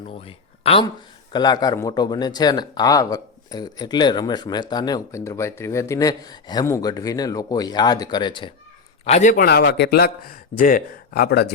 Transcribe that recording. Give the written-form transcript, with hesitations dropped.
હોય. આમ કલાકાર મોટો બને છે અને આ વખત એટલે રમેશ મહેતાને, ઉપેન્દ્રભાઈ ત્રિવેદીને, હેમુ ગઢવીને લોકો યાદ કરે છે. આજે પણ આવા કેટલાક જે આપણા.